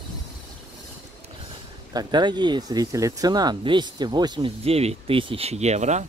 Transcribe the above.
Так, дорогие зрители, цена 289 тысяч евро.